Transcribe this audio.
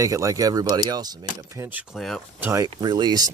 Make it like everybody else and make a pinch clamp type release.